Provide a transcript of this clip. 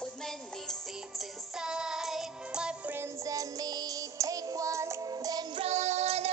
With many seeds inside, my friends and me take one, then run.